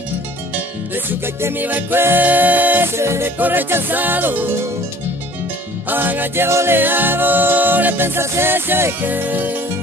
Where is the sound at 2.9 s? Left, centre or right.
Right.